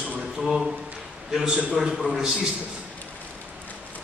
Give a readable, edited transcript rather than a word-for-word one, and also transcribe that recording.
Sobre todo de los sectores progresistas.